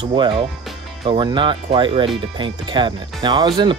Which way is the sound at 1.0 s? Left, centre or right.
Centre.